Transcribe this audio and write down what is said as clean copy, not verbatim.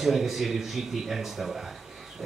Che si è riusciti a instaurare.